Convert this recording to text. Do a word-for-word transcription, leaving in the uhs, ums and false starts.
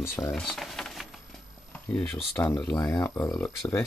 First. Usual standard layout by the looks of it.